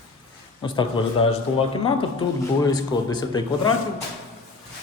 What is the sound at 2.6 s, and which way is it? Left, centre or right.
Speech, centre.